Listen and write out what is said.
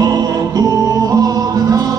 Bogu.